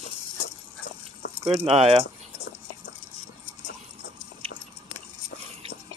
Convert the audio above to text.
Good Naya.